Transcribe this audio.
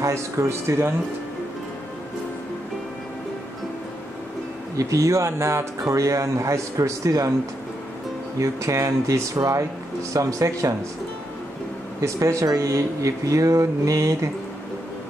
High school student. If you are not Korean high school student, you can dislike some sections, especially if you need.